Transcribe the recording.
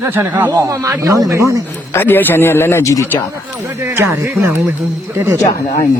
မသွားနဲ့ မသွားနဲ့။ အဲ့ဒီအချိန်က လက်နက်ကြီးတွေ ကျတာ။ ကျတယ် ခုန ဟိုမဲ ဟိုတဲတဲ ကျတယ် အဲ့။